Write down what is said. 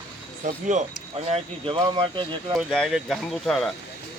સભ્યો અને અહીંથી જવા માટે જેટલા ડાયરેક્ટ જાંબુથાળા.